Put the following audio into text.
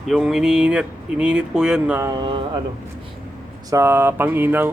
Yung iniinit po yan na ano, sa pang-inaw.